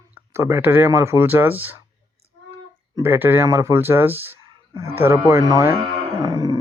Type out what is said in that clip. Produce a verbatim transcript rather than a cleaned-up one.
তো ব্যাটারি আমার full charge, battery আমার ফুল চার্জ তেরো পয়েন্ট নয়।